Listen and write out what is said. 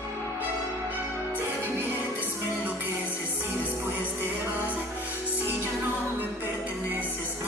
Te diviertes, me enloqueces y después te vas. Si ya no me perteneces.